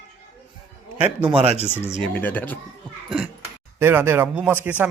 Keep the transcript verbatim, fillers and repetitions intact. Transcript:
Hep numaracısınız yemin ederim. Devran Devran bu maskeyi sen